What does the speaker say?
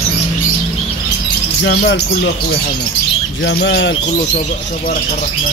جمال كله أخويا حماد، جمال كله تبارك الرحمن.